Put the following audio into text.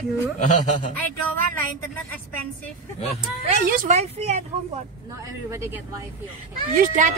I don't want like internet expensive. Hey, use Wi-Fi at home. What? No, everybody get Wi-Fi. Okay. Use data.